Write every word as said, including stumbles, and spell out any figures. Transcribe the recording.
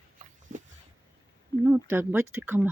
Ну так, бачите,.